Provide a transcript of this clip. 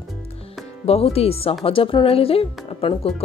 ବହୁତ ହି ସହଜ ପ୍ରଣାଳୀରେ ଆପଣଙ୍କୁ।